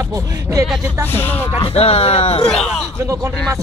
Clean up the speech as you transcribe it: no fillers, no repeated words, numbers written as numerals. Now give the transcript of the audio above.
Que cachetazo no, cachetazo. Vengo con rimas.